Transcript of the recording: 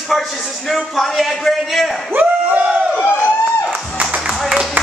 Purchased his new Pontiac Grand Am. Woo!